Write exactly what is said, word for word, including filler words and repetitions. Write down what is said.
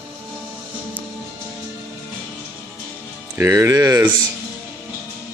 Here it is.